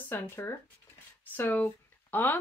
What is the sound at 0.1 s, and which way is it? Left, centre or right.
Speech, left.